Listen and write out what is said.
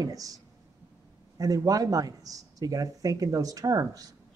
And then Y minus. So you got to think in those terms.